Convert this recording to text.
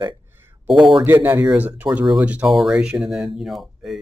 But what we're getting at here is towards a religious toleration and then, you know, a